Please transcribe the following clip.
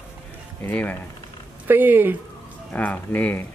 ทีนี้มา ตี อ้าวนี่